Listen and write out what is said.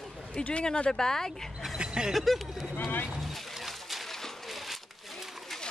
You doing another bag?